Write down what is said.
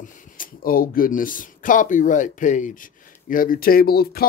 oh goodness, copyright page. You have your table of